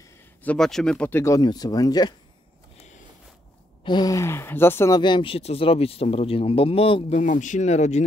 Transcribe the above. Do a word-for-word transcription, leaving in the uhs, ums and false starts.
Zobaczymy po tygodniu, co będzie. Zastanawiałem się, co zrobić z tą rodziną, bo mógłbym, mam silne rodziny.